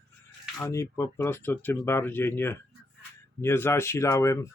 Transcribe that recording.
Ani po prostu tym bardziej nie zasilałem.